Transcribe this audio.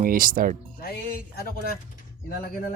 I-start. Ay, ano ko na, ilalagay na lang.